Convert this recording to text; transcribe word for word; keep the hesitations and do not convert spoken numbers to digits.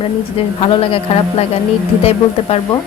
নিজেদের ভালো লাগা খারাপ লাগা নির্দ্বিধায় বলতে পারবো।